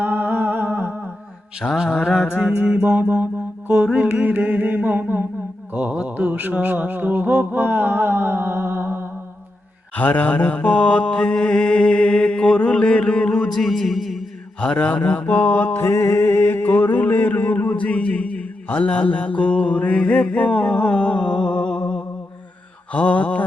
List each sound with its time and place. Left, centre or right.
0.0 s humming: right
1.6 s mantra: centre
2.0 s a sound: centre
2.8 s mantra: right
3.7 s a sound: right
9.9 s mantra: left
13.5 s music: centre
14.6 s mantra: left
15.3 s mantra: left
15.9 s mantra: left